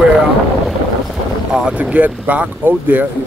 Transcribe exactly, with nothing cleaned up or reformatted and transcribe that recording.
Uh, to get back out there.